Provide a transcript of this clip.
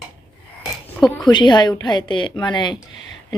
খুব খুশি হয় উঠাইতে, মানে।